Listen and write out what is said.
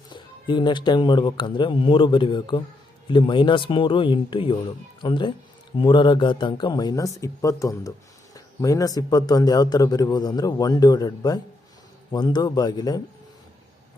ಈಗ ನೆಕ್ಸ್ಟ್ ಹೆಂಗೆ ಮಾಡ್ಬೇಕಂದ್ರೆ ಮೂರು ಬರಿಬೇಕು. ಇಲ್ಲಿ -3 ಇಂಟು 7 ಅಂದರೆ ಮೂರರ ಘಾತಾಂಕ -21. -21 ಯಾವ ಥರ ಬರಿಬೋದು ಅಂದರೆ one divided by ಒಂದು ಬಾಗಿಲೆ.